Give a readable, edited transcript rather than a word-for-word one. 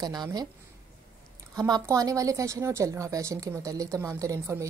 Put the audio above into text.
का नाम है। हम आपको आने वाले फैशन और चल रहा फैशन के मुतल्लिक तमाम तर इन्फॉर्मेशन।